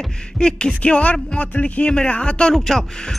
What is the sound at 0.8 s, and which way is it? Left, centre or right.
Music, left.